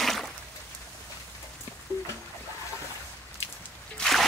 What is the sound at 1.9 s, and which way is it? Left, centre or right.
Music, left.